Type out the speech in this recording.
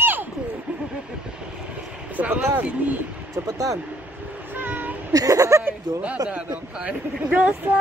Cepetan. Sini. Cepetan. Hai. Dadah dong, hai. Joshua.